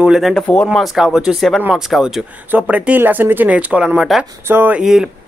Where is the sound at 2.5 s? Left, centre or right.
Right.